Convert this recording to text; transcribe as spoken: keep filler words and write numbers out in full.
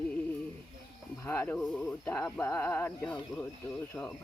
ভারত আবার জগত সভা।